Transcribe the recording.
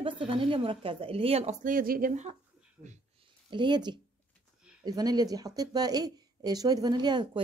بس فانيليا مركزه اللي هي الأصلية دي يا جماعة، اللي هي دي الفانيليا دي. حطيت بقى إيه شوية فانيليا.